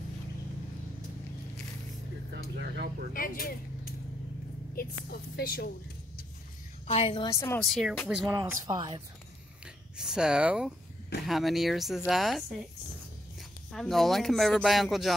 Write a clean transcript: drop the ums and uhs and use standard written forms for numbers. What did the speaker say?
Here comes our helper. Engine. It's official. The last time I was here was when I was 5. So, how many years is that? 6. Nolan, come over by Uncle John.